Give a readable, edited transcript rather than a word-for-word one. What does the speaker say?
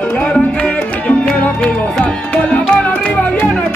Y ahora que yo quiero aquí gozar. Con la mano arriba viene.